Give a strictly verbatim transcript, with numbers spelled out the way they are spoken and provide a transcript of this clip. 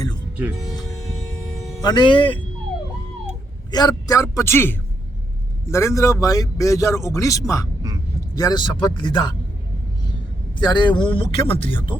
જી. અને યાર, ત્યાર પછી નરેન્દ્રભાઈ બે હજાર ઓગણીસમાં હમ. જ્યારે શપથ લીધા ત્યારે હું મુખ્યમંત્રી હતો.